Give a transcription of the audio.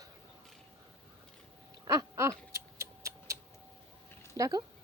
আহ আহ ডাকো।